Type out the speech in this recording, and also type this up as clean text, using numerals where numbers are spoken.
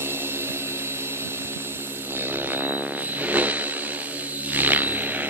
(no speech)